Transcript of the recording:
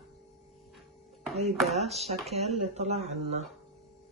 هيدا الشكل اللي طلع عنا.